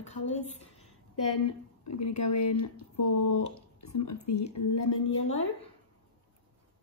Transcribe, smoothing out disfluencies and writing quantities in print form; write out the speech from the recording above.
Colours. Then we're going to go in for some of the lemon yellow.